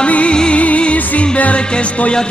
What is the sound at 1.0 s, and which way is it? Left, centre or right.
Music, left.